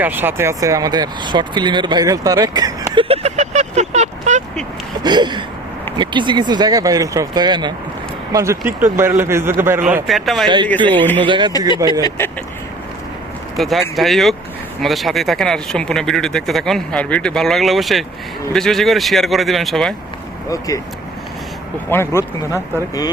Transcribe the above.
আর সাথে আছে আমাদের শর্ট ফিল্মের ভাইরাল তারেক। কিছু কিছু জায়গায় ভাইরাল, সব জায়গায় না। মানুষের টিকটক ভাইরাল, ফেসবুকে ভাইরাল হয়, পেটটা ভাইরাল একটু অন্য জায়গার দিকে ভাইরাল। তো যাক, যাই হোক, আমাদের সাথেই থাকেন আর সম্পূর্ণ ভিডিওটি দেখতে থাকুন। আর ভিডিওটি ভালো লাগলে অবশ্যই বেশি বেশি করে শেয়ার করে দিবেন সবাই। ওকে। অনেক রোদ কিন্তু না তারেক?